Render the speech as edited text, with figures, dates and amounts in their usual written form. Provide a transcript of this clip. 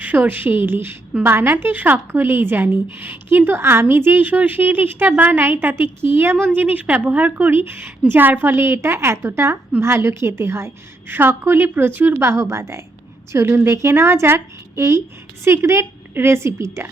সর্ষে ইলিশ বানাতে সকলেই জানি, কিন্তু আমি যেই সর্ষে ইলিশটা বানাই তাতে কী এমন জিনিস ব্যবহার করি যার ফলে এটা এতটা ভালো খেতে হয়, সকলে প্রচুর বাহবা দেয়। চলুন দেখে নেওয়া যাক এই সিক্রেট রেসিপিটা।